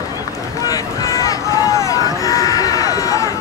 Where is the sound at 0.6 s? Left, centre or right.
Left.